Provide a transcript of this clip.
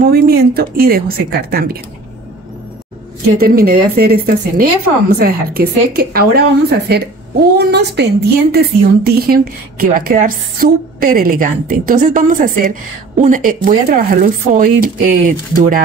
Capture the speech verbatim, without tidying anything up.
Movimiento y dejo secar también. Ya terminé de hacer esta cenefa, vamos a dejar que seque. Ahora vamos a hacer unos pendientes y un dijen que va a quedar súper elegante. Entonces vamos a hacer una, eh, voy a trabajar los foil eh, dorado.